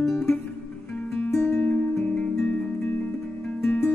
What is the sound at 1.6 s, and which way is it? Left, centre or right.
Music, left.